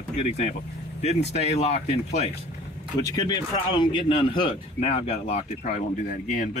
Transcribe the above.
Good example. Didn't stay locked in place, which could be a problem getting unhooked. Now I've got it locked, it probably won't do that again.